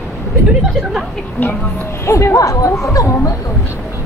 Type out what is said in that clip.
哎，哇，我不懂我们。